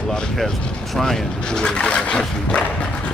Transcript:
A lot of cats trying to do it and then eventually.